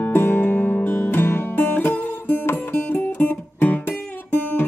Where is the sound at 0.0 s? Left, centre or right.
Left.